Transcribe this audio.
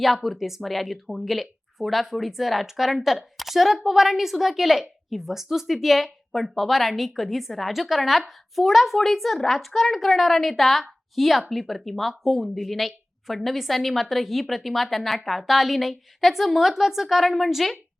यापुरतेच मर्यादित होऊन गेले. फोडाफोडीचं राजकारण तर शरद पवारांनी सुद्धा केलंय, ही वस्तुस्थिती आहे. पण पवारांनी कधीच राजकारणात फोडाफोडीचं राजकारण करणारा नेता ही आपली प्रतिमा होऊन दिली नाही. फडणवीसांनी मात्र ही प्रतिमा त्यांना टाळता आली नाही. त्याचं महत्वाचं कारण म्हणजे